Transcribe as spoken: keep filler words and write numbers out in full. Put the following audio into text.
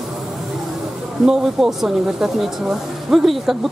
Новый пол, Соня, говорит, отметила. Выглядит как будто